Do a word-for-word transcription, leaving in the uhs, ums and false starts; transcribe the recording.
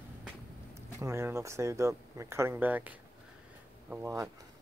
I had enough saved up. I'm cutting back a lot.